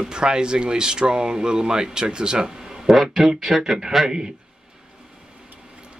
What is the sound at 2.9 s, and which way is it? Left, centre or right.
Speech, centre.